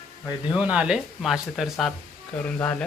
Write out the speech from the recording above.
भाई धुवून आले मासे तर साफ करून झालं.